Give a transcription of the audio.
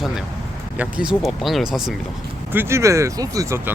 괜찮네요. 야키소바 빵을 샀습니다. 그 집에 소스 있었잖아.